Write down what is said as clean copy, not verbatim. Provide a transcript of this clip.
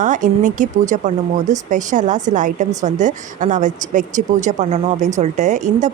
இன்றைக்கி பூஜை பண்ணும்போது ஸ்பெஷலாக சில ஐட்டம்ஸ் வந்து நான் வச்சு பூஜை பண்ணணும் அப்படின்னு சொல்லிட்டு இந்த.